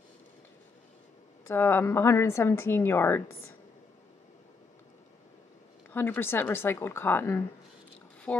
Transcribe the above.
It's 117 yards, 100% recycled cotton, 4